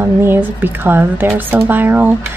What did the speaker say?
On these because they're so viral.